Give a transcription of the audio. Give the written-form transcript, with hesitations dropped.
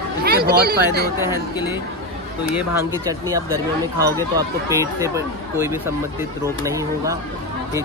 इसके बहुत फायदे होते हैं हेल्थ के लिए। तो ये भांग की चटनी आप गर्मियों में खाओगे तो आपको पेट से कोई भी संबंधित रोग नहीं होगा।